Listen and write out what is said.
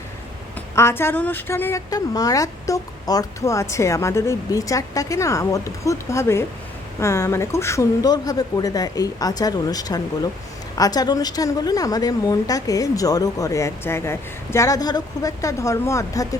আচার অনুষ্ঠানের একটা মারাত্মক অর্থ আছে। আমাদের ওই বিচারটাকে না অদ্ভুতভাবে মানে খুব সুন্দরভাবে করে দেয় এই আচার অনুষ্ঠানগুলো। আচার অনুষ্ঠানগুলো না আমাদের মনটাকে জড়ো করে এক জায়গায়। যারা ধরো খুব একটা ধর্ম আধ্যাত্মিক।